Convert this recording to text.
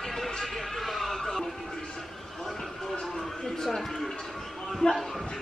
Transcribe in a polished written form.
Nyt saa.